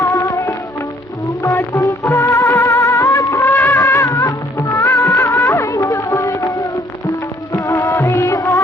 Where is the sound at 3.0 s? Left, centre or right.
Left.